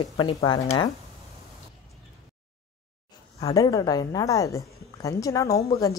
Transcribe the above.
Check பண்ணி பாருங்கள். அடடடா, என்னடா இது, கஞ்சினா நோம்பு கஞ்சி.